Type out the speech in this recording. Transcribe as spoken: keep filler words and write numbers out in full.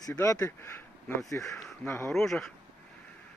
Сідати на цих нагорожах.